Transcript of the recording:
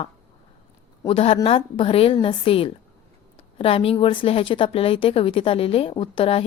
उदाहरणार्थ भरेल, नसेल. रायमिंग वर्ड्स लिहायचे आपल्याला इथे कवितेत आलेले. उत्तर आहे.